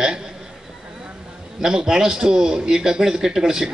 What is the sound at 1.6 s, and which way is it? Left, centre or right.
A man's voice, centre.